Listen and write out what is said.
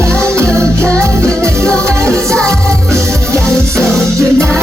อยู่เขินอยู่แต่ก็ไม่ใช่ ยังโสดอยู่นะ